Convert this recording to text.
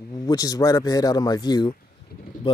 Which is right up ahead out of my view. But